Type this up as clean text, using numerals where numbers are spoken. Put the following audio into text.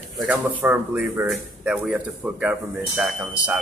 Like, I'm a firm believer that we have to put government back on the side.